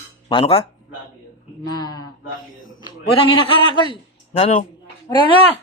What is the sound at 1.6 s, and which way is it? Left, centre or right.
A man's voice, centre.